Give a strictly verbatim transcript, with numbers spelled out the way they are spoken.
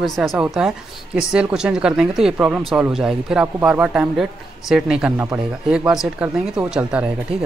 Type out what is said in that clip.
वजह से ऐसा होता है। इस सेल को चेंज कर देंगे तो ये प्रॉब्लम सॉल्व हो जाएगी, फिर आपको बार बार time date set नहीं करना पड़ेगा, एक बार सेट कर देंगे तो वो चलता रहेगा, ठीक है।